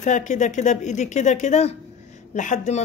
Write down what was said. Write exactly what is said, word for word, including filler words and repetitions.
فيها كده كده بايدي كده كده لحد ما.